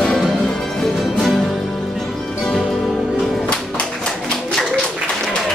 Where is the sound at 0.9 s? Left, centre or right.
Centre.